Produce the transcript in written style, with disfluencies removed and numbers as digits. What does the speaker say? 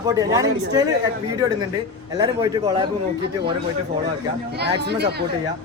Support ചെയ്യാം. ഞാൻ ഇൻസ്റ്റയിൽ വീഡിയോ ഇടുന്നുണ്ട്. എല്ലാവരും പോയിട്ട് കൊളാബ് നോക്കിയിട്ട് ഓരോ പോയിട്ട് ഫോളോ ആക്കുക, മാക്സിമം സപ്പോർട്ട് ചെയ്യുക.